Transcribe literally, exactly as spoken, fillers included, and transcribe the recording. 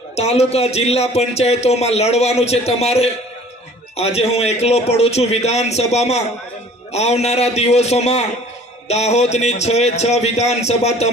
તાલુકા, જિલ્લા પંચાયતોમાં લડવાનું છે તમારે. આજે હું એકલો પડું છું વિધાનસભામાં. આવનારા દિવસોમાં દાહોદની છ છ વિધાનસભા.